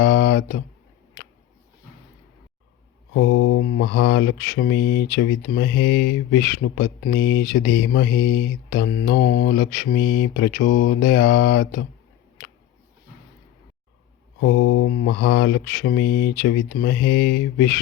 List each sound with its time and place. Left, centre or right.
0.0 s a sound: left
3.1 s mantra: left
3.8 s speech: left
9.0 s speech: left
14.4 s speech: left